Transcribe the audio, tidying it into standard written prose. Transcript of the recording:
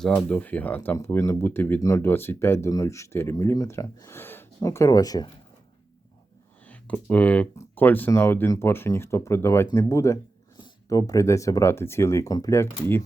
За дофіга. Там повинно бути від 0,25 до 0,4 мм. Ну, коротше, кольця на один поршень ніхто продавати не буде, то прийдеться брати цілий комплект і.